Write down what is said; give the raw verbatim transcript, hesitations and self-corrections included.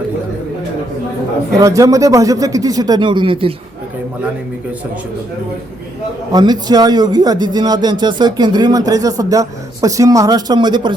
दिला नाही. राज्यामध्ये भाजपच्या किती सीटा निवडून येतील? ते काही मला नाही, मी काही संशोधक नाही. अमित शहा, योगी आदित्यनाथ यांच्यासह केंद्रीय मंत्र्याच्या सध्या पश्चिम महाराष्ट्रामध्ये.